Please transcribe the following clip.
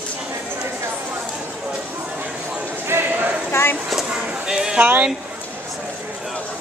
Time. Time.